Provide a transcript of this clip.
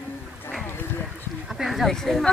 দেখছেন।